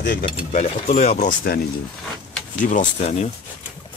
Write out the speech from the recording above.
هيك بدك بالي، حط له اياه براس ثاني، جيب راس ثاني.